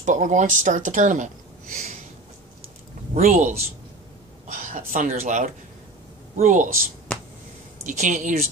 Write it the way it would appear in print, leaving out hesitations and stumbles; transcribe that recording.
But we're going to start the tournament. Rules. That thunder's loud. Rules. You can't use